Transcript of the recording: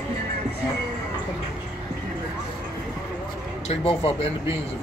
Take both of them and the beans.